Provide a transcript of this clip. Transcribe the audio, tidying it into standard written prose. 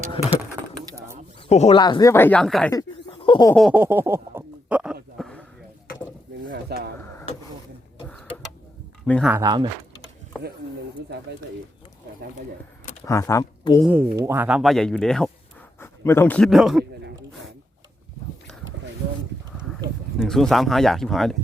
โอ้โหลากเสียไปอย่างไกลโอ้โห 153 153เนี่ย 103ไปใส่อีก53ไปใหญ่ 53โอ้โห53ปลาใหญ่อยู่แล้ว ไม่ต้องคิดแล้ว 103ใส่รวม 103หาอยากที่หาย